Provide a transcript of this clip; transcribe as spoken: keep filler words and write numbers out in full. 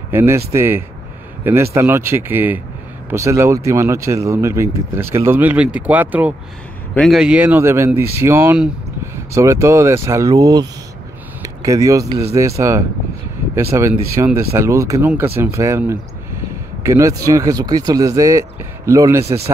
En este, en esta noche que pues es la última noche del dos mil veintitrés. Que el dos mil veinticuatro venga lleno de bendición, sobre todo de salud. Que Dios les dé esa, esa bendición de salud, que nunca se enfermen. Que nuestro Señor Jesucristo les dé lo necesario.